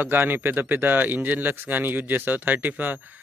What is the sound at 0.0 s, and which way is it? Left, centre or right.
A man's voice, right.